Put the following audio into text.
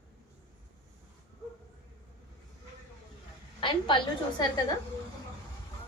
And పళ్ళు చూసారు కదా.